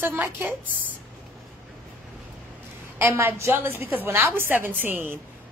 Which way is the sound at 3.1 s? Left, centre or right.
Right.